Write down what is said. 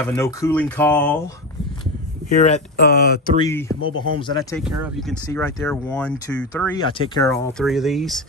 Have a no cooling call here at three mobile homes that I take care of. You can see right there, 1, 2, 3. I take care of all three of these.